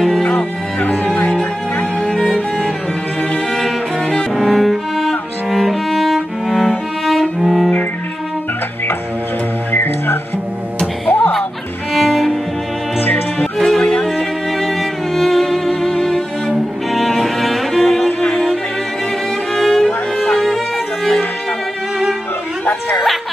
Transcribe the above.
Oh, Carol said my. Cool. Seriously, going downstairs. That's her.